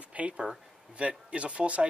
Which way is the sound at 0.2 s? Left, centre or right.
Right.